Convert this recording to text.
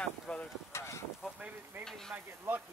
Brothers. Hope maybe they might get lucky.